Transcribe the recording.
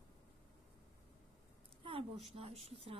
Her boşluğa üçlü trabzan.